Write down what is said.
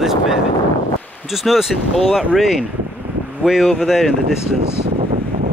This bit. I'm just noticing all that rain way over there in the distance.